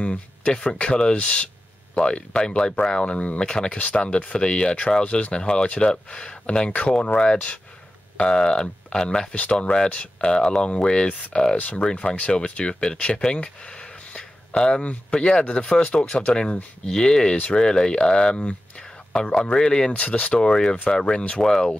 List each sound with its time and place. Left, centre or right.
0.0 s a sound: left
0.7 s speech: left
9.3 s speech: left
9.6 s speech: left
11.8 s speech: left
13.2 s speech: left
16.8 s speech: centre
20.3 s speech: centre